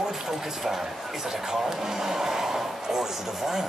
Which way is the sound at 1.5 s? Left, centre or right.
Centre.